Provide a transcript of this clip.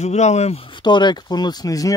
Wybrałem wtorek po nocnej zmianie.